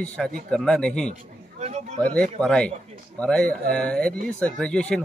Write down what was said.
शादी करना नहीं, पहले पढ़ाई, पढ़ाई, at least graduation.